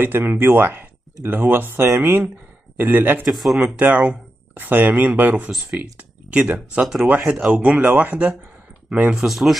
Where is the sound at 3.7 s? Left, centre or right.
Right.